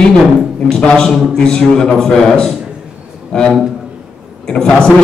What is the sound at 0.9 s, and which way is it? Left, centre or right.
A man's voice, centre.